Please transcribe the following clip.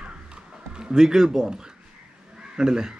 വിഗിൾ bomb കണ്ടില്ലേ?